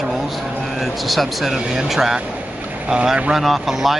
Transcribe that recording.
It's a subset of the Entrac. I run off a